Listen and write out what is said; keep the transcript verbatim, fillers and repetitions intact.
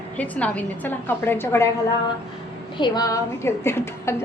हेच नाविन्य. चला, कपड्यांच्या घड्या घाला, ठेवा, मी ठेवते आता.